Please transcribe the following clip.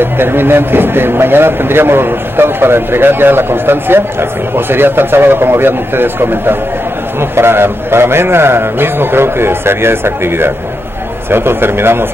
Terminen, mañana tendríamos los resultados para entregar ya la constancia, o sería hasta el sábado como habían ustedes comentado. No, para mañana mismo creo que se haría esa actividad, ¿no? Si nosotros terminamos.